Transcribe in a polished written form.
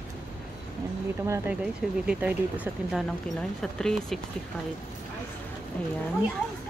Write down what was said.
Ayan, dito muna tayo guys. Bibili tayo dito sa tindahan ng Pinoy sa 365. Ayan.